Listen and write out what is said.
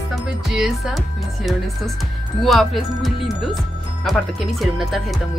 Esta belleza, me hicieron estos waffles muy lindos. Aparte que me hicieron una tarjeta muy